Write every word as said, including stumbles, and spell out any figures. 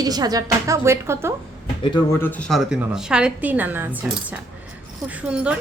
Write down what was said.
তিরিশ হাজার টাকা। ওয়েট কত? এটার ওয়েট হচ্ছে সাড়ে তিন আনা। সাড়ে তিন আনা, আচ্ছা আচ্ছা, খুব সুন্দর।